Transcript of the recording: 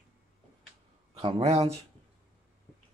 Come round.